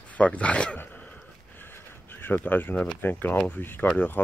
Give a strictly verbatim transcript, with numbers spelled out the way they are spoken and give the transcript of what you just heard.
Fuck dat. Als ik zo thuis ben, heb ik denk ik een half uurtje cardio gehad.